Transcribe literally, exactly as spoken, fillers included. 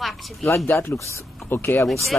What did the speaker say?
Like that looks okay. I will slice.